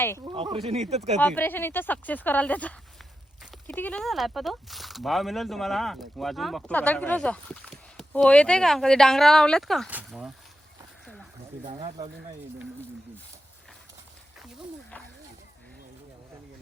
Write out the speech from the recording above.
Operation इथंच करतील. Operation इथं सक्सेस कराल त्याचा. किती किलो झाला तो? भाव मिळेल तुम्हाला, हा. वाजून बघतो. 7-8 किलोचा हो. येते का कधी? डांगरा लावल्यात का? मग ते डांगरात लावली नाही, दोन दोन तीन तीन.